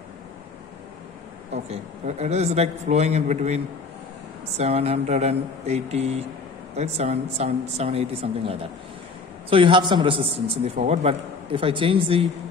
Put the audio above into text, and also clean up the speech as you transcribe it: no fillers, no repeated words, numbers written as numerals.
Okay, it is like flowing in between 780, right? 780, something like that. So you have some resistance in the forward, but if I change the